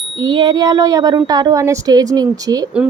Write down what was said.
ఈ ఏరియాలో ఎవరుంటారు అనే స్టేజ్ నుంచి.